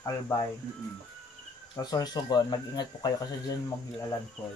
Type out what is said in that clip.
Albay. Sa Sorsogon, mag-ingat po kayo kasi dyan maglalandfall.